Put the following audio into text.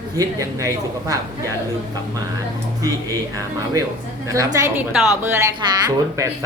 คิดยังไงสุขภาพอย่าลืมกลับมาที่ AR Marvel นะครับ สนใจติดต่อเบอร์อะไรคะ 0 8